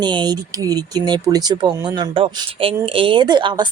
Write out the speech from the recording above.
എങ്ങനെയായിരിക്കും ഇരിക്കുന്നത്, പുളിച്ച് പൊങ്ങുന്നുണ്ടോ, ഏത് അവസ്ഥ.